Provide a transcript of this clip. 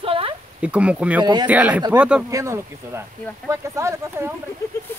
Y como comió cóctel la hipota. ¿Por qué no lo quiso dar? Pues que sabe la cosa de hombre.